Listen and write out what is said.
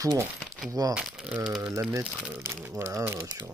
Pour pouvoir la mettre voilà, sur.